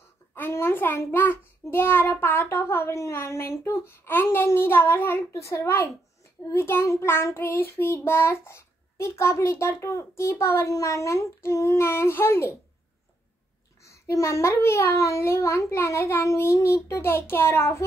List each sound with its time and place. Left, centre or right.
0.3 s a child's voice: left
6.5 s child singing: left
13.8 s child singing: left